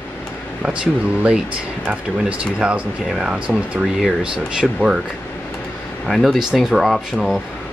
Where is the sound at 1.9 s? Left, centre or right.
Right.